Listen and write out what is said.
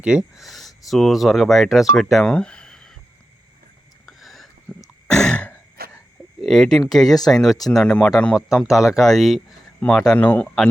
So త్వరగా white rice పెట్టాము. 18 kgs అయింది వచ్చిందండి మటన్ మొత్తం, తలకాయి మటను.